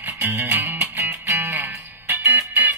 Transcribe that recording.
(no speech)